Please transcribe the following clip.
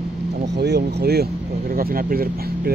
Estamos jodidos, muy jodidos, pero creo que al final pierde.